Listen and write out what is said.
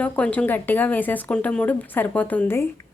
కొంచెం గట్టిగా వేసేసుకుంటే ముడి సరిపోతుంది.